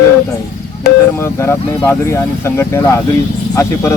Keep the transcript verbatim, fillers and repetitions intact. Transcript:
होत आहे. नाहीतर मग घरात नाही बाजरी आणि संघटनेला हाजरी अशी परिस्थिती.